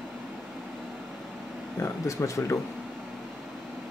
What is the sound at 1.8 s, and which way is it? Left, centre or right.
Speech, left.